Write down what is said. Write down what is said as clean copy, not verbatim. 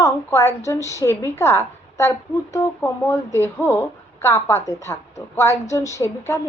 কয়েকজন সেবিকা তার পুত কোমল দেহ কাঁপাতে থাকতো। কয়েকজন সেবিকা।